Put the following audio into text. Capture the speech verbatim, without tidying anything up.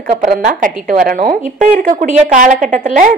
அப்புறம் தான் கட்டிட்டு வரணும். இப்ப இருக்கக்கூடிய காலகட்டத்துல.